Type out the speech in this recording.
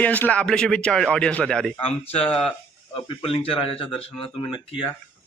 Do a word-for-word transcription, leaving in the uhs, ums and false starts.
ऑडियन्सला आपल्या शुभेच्छा ऑडियन्सला द्या आधी. आमच्या पीपल लिंकच्या राजाच्या दर्शनाला तुम्ही नक्की या.